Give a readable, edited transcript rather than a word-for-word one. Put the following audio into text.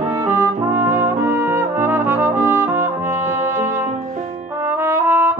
(no speech)